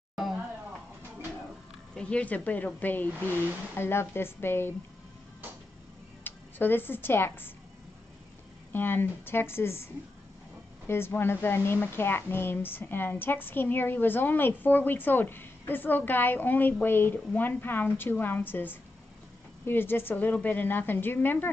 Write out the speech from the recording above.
So here's a little baby. I love this babe. So this is Tex. And Tex is one of the Name a Cat names. And Tex came here. He was only 4 weeks old. This little guy only weighed 1 pound, 2 ounces. He was just a little bit of nothing. Do you remember